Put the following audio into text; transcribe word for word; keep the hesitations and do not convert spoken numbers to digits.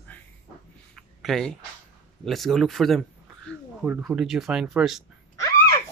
Okay, let's go look for them. Who, who did you find first?